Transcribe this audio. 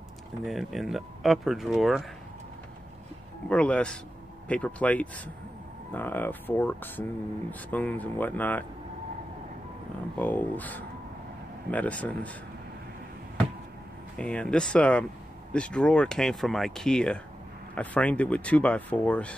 And then in the upper drawer, more or less paper plates, forks and spoons and whatnot, bowls, medicines. And this drawer came from IKEA. I framed it with 2x4s.